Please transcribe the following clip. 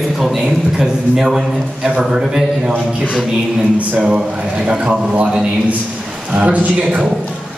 Difficult name because no one ever heard of it, you know, and kids are mean, and so I got called a lot of names. What did you get called?